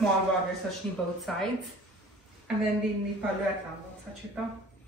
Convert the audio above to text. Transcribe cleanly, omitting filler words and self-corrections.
Small borders వచ్చినాయి both sides. And then దీన్ని పళ్ళు ఎట్లా ఉందో ఒకసారి చూద్దాం.